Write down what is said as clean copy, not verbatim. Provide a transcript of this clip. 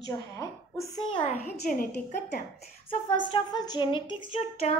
जो है उससे ही आया है जेनेटिक का term. So first of all genetics जो टर्म।